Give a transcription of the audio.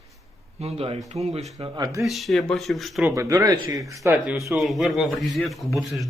Ну да, і тумбочка. А десь ще я бачив штроби. До речі, кстати, ось він вирвав розетку, бо це ж.